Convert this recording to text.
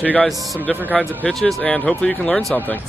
Show you guys some different kinds of pitches and hopefully you can learn something.